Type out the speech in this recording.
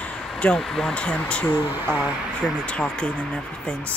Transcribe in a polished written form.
Don't want him to hear me talking and everything.